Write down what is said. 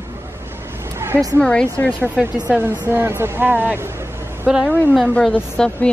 Here's some erasers for 57 cents a pack. But I remember the stuff being